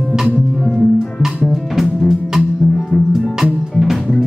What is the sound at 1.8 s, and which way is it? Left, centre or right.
Music, centre.